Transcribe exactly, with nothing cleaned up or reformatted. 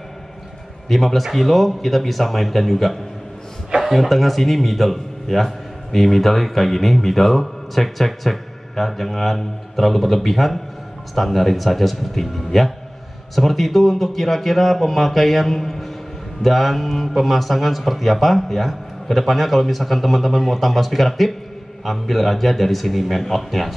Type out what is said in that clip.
lima belas kilo kita bisa mainkan juga. Yang tengah sini middle ya. Ini middle kayak gini, middle, cek cek cek ya, jangan terlalu berlebihan, standarin saja seperti ini ya. Seperti itu untuk kira-kira pemakaian dan pemasangan seperti apa ya. Kedepannya kalau misalkan teman-teman mau tambah speaker aktif, ambil aja dari sini main outnya.